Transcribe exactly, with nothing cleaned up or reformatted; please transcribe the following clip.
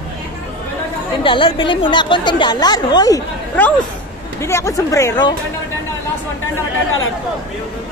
ten dollar, bili muna ako ng ten dollar. Hoy, Rose! Bili ako ng sombrero. Last one, ten dollar, ten dollar.